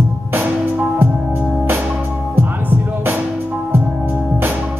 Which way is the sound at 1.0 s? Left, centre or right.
Right.